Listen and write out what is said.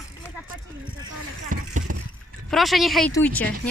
Nie zapłacili mi za tą reklamę. Proszę nie hejtujcie. Nie.